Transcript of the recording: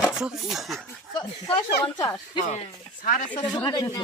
650। 650।